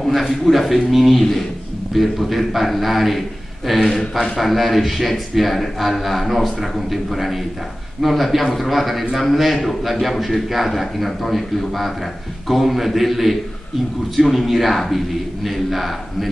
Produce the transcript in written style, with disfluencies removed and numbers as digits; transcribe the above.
Una figura femminile per poter far parlare Shakespeare alla nostra contemporaneità. Non l'abbiamo trovata nell'Amleto, l'abbiamo cercata in Antonio e Cleopatra con delle incursioni mirabili nella